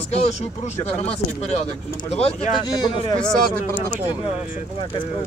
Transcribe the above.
Сказали, що ви порушуєте громадський порядок. Давайте тоді писати протокол. Щоб була якась.